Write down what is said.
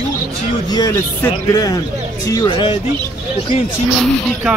Tuyau ديال 6 دراهم، tuyau عادي، وكاين tuyau médical.